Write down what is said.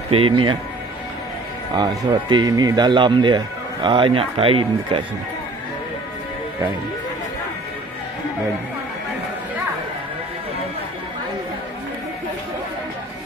Seperti ini ya. Seperti ini dalam dia. Banyak kain dekat sini. Kain. Baju.